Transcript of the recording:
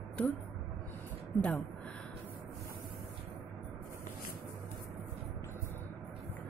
উত্তর দাও।